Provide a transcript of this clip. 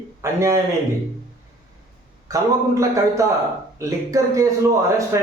అన్యాయమైంది? Kalvakuntla Kavitha liquor కేసులో arrest.